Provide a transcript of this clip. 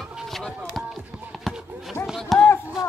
Take the glasses off.